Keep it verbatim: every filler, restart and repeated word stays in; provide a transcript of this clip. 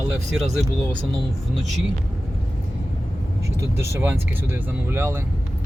Але всі рази було в основному вночі. Щось тут дешеванське сюди замовляли.